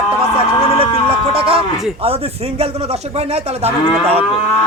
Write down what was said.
একটা বাচ্চা একসঙ্গে নিলে 3 লক্ষ টাকা। আর যদি সিঙ্গেল কোনো দর্শক ভাই নেয় তাহলে দামে ভিন্নতা হবে।